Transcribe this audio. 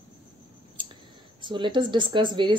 So let us discuss various